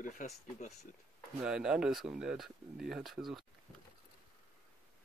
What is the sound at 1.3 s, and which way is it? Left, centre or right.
Speech, centre.